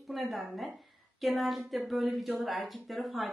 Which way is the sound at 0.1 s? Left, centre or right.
Centre.